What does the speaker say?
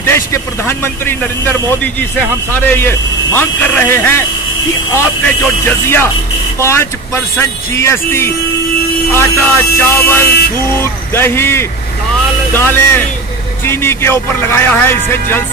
देश के प्रधानमंत्री नरेंद्र मोदी जी से हम सारे ये मांग कर रहे हैं कि आपने जो जजिया 5% जीएसटी आटा, चावल, दूध, दही, दालें, चीनी के ऊपर लगाया है, इसे जल्द।